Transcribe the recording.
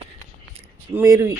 మీరు.